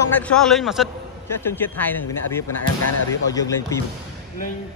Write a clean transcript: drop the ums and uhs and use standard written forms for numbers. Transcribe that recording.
ដាច់ខ្យល់លេងមកសិតចេះជនជាតិថៃនឹងអ្នករៀបគណៈកម្មការអ្នករៀបឲ្យយើងលេងពី លេង។